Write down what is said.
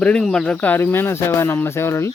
Breeding பண்ணுறதுக்கு அருமையான சேவை நம்ம சேவல்கள்.